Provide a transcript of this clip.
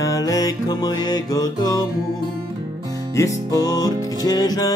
Niedaleko mojego domu jest port, gdzie